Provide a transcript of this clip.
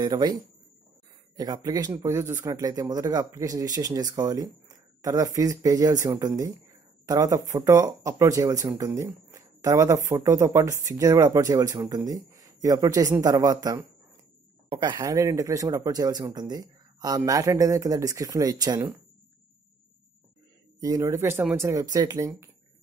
20. ఇక application procedure చూసుకున్నట్లయితే మొదటగా అప్లికేషన్ రిజిస్ట్రేషన్ చేసుకోవాలి. తర్వాత ఫీజు పే చేయాల్సి ఉంటుంది. తర్వాత ఫోటో అప్లోడ్ చేయవలసి ఉంటుంది. తర్వాత ఫోటోతో పాటు సిగ్నేచర్ కూడా అప్లోడ్ చేయవలసి ఉంటుంది. ఇవి అప్లోడ్ చేసిన తర్వాత ఒక hand writing declaration కూడా అప్లోడ్ చేయవలసి ఉంటుంది. ఆ మ్యాటర్ అంటే కింద డిస్క్రిప్షన్లో ఇచ్చాను. ఈ నోటిఫికేషన్ సంబంధించిన వెబ్సైట్ లింక్.